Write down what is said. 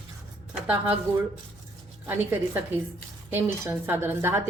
आता हा गूळ आणि कैरीचा खीस हे मिश्रण साधारण 10 ते